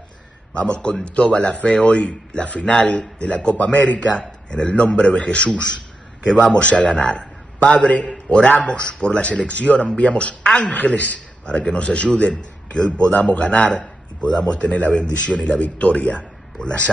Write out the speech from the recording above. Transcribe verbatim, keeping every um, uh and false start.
Vamos con toda la fe hoy, la final de la Copa América, en el nombre de Jesús, que vamos a ganar. Padre, oramos por la selección, enviamos ángeles para que nos ayuden, que hoy podamos ganar y podamos tener la bendición y la victoria por la